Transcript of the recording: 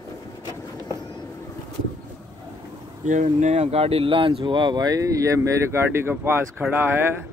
ये नया गाड़ी लॉन्च हुआ भाई, ये मेरी गाड़ी के पास खड़ा है।